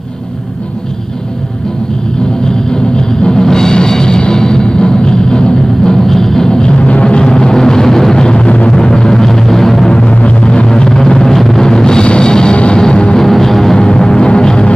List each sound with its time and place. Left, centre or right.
2.7 s music: left
6.0 s music: centre
6.5 s music: left
6.9 s music: left
7.2 s vehicle: left
8.1 s a sound: left
8.7 s music: left
10.4 s a sound: left
10.7 s a sound: centre
11.2 s a sound: centre
11.6 s music: centre
12.0 s music: left
13.1 s music: centre; by 14.7 s left